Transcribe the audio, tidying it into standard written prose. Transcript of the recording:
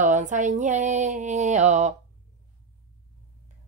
sai nhẹ.